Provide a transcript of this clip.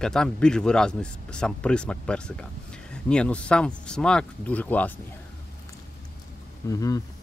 Там більш виразний сам присмак персика. Ні, ну сам смак дуже класний. Угу.